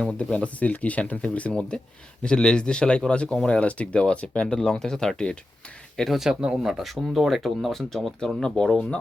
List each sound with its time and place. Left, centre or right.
0.2 s speech: left
6.1 s speech: centre